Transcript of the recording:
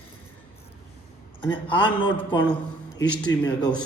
અને આ નોટ પણ હિસ્ટ્રી મેં અગાઉ.